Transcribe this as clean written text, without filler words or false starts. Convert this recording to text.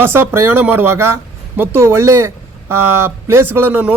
ಪ್ರಯಾಣ ಮಾಡುವಾಗ ಮತ್ತು ಒಳ್ಳೆ ಪ್ಲೇಸ್ಗಳನ್ನು.